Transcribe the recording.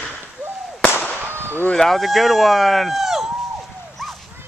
Ooh, that was a good one.